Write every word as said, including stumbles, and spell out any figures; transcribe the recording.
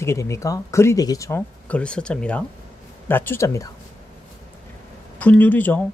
어떻게 됩니까? 글이 되겠죠. 글 서자입니다. 낮추자입니다. 분율이죠.